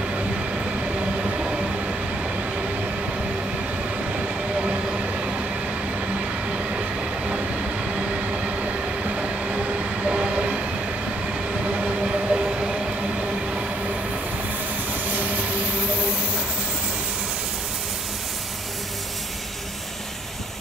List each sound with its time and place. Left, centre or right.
9.1 s train: right
11.6 s train: right
15.1 s vehicle: right